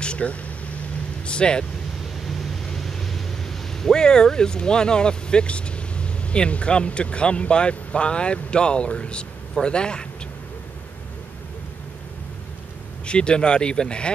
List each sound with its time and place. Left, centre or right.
0.0 s a sound: left
1.2 s speech: left
2.8 s speech: centre; by 10.0 s left
13.0 s speech: left